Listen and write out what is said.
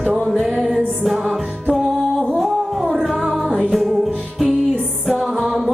Хто не зна того раю і сама.